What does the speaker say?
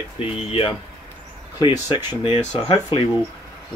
The clear section there, so hopefully we'll